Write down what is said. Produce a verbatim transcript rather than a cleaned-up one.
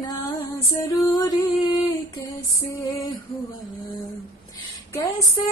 जरूरी कैसे हुआ, कैसे।